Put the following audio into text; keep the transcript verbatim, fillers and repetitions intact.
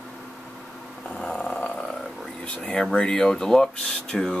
Uh, we're using Ham Radio Deluxe to